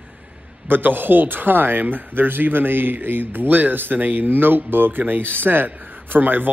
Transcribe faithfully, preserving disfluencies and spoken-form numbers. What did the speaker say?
But the whole time, there's even a, a list and a notebook and a set for my